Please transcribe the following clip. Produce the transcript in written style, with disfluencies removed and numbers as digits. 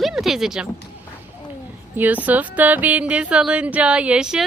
Değil mi teyzeciğim? Yusuf da bindi salıncağa, yaşasın.